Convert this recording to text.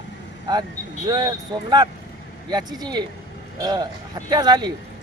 आज जे सोमनाथ याची जी हत्या झाली.